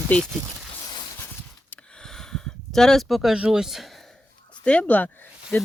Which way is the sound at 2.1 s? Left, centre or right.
Centre.